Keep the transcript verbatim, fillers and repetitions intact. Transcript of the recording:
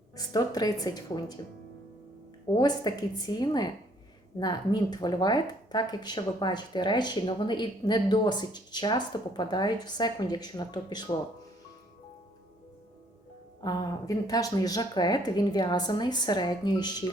сто тридцять фунтів. Ось такі ціни на Mint Velvet. Так, якщо ви бачите речі, але вони і не досить часто попадають в секонді, якщо на то пішло. Вінтажний жакет, він в'язаний середньої щільності.